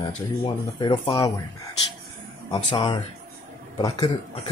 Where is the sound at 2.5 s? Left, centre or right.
Centre.